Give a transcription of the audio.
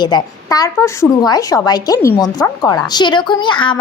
দেয়। তারপর শুরু হয় সবাইকে নিমন্ত্রণ করা। সেরকমই।